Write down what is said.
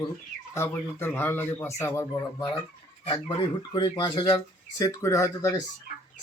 করুক, তারপর যদি তার ভালো লাগে 500 আবার বাড়াক। একবারই হুট করে 5000 সেট করে হয়তো তাকে।